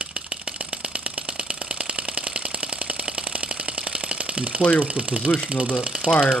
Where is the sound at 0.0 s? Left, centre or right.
Right.